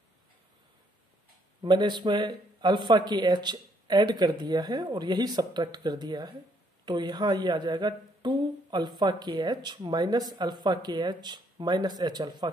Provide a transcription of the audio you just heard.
मैंने इसमें अल्फा के एच ऐड कर दिया है और यही सब्ट्रैक्ट कर दिया है, तो यहाँ ये आ जाएगा 2 alpha k h minus alpha k h minus h alpha।